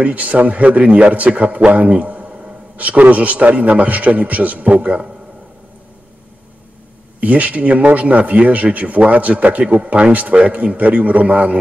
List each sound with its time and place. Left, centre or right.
0.0 s a man's voice: right
1.7 s a sound: right
2.7 s a man's voice: right
7.2 s a man's voice: right